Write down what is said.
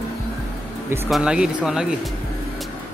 Diskon lagi, diskon lagi.